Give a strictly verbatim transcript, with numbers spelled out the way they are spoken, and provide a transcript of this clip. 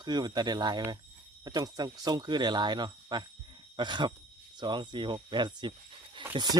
คือเป็นตาได้หลายไหมมันจงส่งคือได้หลายเนาะไป ไปครับสองสี่หกแปดสิบ สิบ.